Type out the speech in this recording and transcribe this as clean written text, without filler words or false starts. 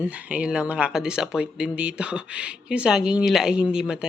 Ayun lang, nakaka-disappoint din dito. Yung saging nila ay hindi matamis.